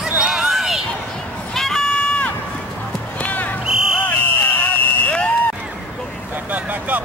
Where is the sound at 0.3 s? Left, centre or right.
Centre.